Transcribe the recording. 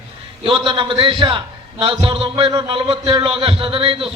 ಇವತ್ತು ನಮ್ಮ ದೇಶ ನಾವು 1947 ಆಗಸ್ಟ್ 15.